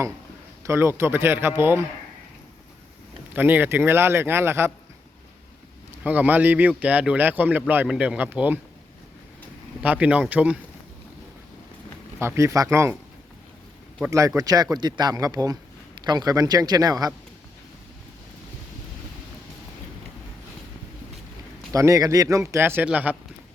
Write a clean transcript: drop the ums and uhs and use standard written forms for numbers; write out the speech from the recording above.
ทั่วโลกทั่วประเทศครับผม ตอนนี้ก็ถึงเวลาเลิกงานแล้วครับ เขาก็มารีวิวแกะดูแลความเรียบร้อยเหมือนเดิมครับผม พาพี่น้องชม ฝากพี่ฝากน้อง กดไลค์กดแชร์กดติดตามครับผมช่องเขยบันเชียง Channel ครับ ตอนนี้ก็รีดนมแกะเสร็จแล้วครับ